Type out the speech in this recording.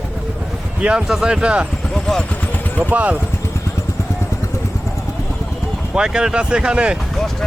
কি আম চাচা এটা? গোপাল। গোপাল। কয় ক্যারেট আছে এখানে? 10।